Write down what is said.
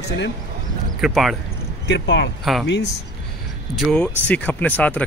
कृपाण। कृपाण हाँ। मीन्स जो सिख अपने साथ।